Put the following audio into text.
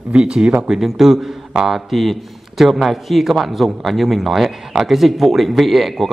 Vị trí và quyền riêng tư. Thì trường hợp này khi các bạn dùng, như mình nói ấy, cái dịch vụ định vị ấy của các